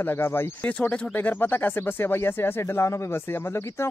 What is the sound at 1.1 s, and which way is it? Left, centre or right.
Speech, left.